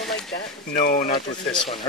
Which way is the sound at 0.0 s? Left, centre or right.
Centre.